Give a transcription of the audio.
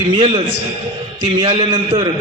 मिळेलच. ती मिळाल्यानंतर.